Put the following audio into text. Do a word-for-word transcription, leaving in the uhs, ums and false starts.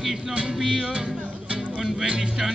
Ich noch ein Bier und wenn ich dann